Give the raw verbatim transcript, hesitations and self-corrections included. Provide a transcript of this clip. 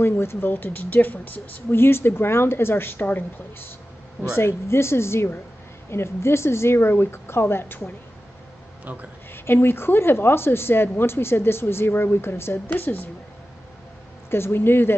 With voltage differences. We use the ground as our starting place. We say Right. this is zero, and if this is zero, we call that twenty. Okay. And we could have also said, once we said this was zero, we could have said this is zero, because we knew that.